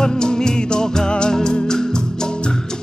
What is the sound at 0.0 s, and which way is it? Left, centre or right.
Music, left.